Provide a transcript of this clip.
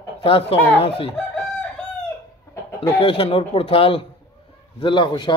779۔ لوکیشن نورپور تھل، ضلع خوشاب۔